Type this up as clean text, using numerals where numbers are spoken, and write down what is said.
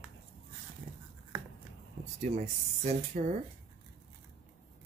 Let's do my center.